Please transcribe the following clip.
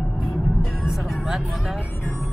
Serem banget motor.